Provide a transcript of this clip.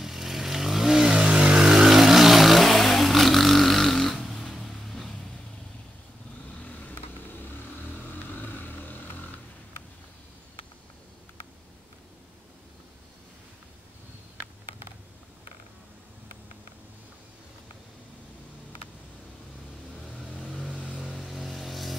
(no speech)